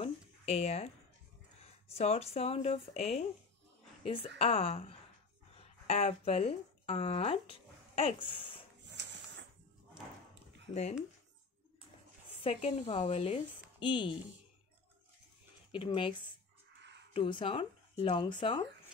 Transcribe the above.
Air. Short sound of A is A. Apple, ant, X. Then second vowel is E. It makes two sound, long sound.